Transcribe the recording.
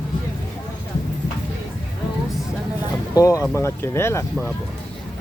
Rose, ano lang. Yan po ang mga tsinelas, mga boss.